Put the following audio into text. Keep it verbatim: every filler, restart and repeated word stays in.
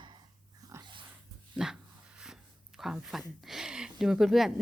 นะ ความฝัน ดูเพื่อนๆ